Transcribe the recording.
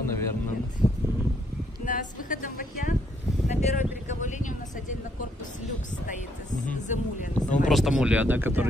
Наверное. С выходом в океан на первой береговой линии у нас отдельно корпус люкс стоит, The Mulia. Он просто Мулия, да, который?